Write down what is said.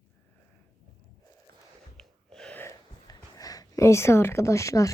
Neyse arkadaşlar.